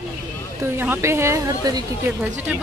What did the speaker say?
तो यहाँ पे है हर तरीके के वेजिटेबल।